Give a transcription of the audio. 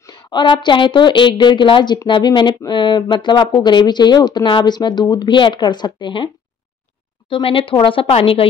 और आप चाहे तो 1-1.5 गिलास जितना भी मैंने मतलब आपको ग्रेवी चाहिए उतना आप इसमें दूध भी ऐड कर सकते हैं। तो मैंने थोड़ा सा पानी का